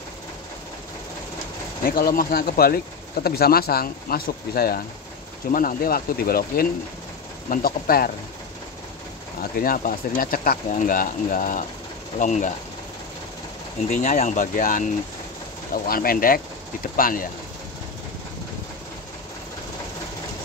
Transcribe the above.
Ini kalau masang kebalik tetap bisa masang, masuk bisa ya. Cuma nanti waktu dibelokin mentok ke per. Akhirnya apa? Setirnya cekak ya, nggak long, nggak. Intinya yang bagian lekukan pendek di depan ya.